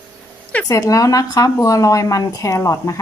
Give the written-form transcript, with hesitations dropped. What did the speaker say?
เสร็จแล้วนะคะ บัวลอยมันแครอทนะคะ